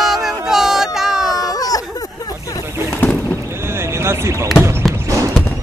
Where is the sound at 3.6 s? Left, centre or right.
Right.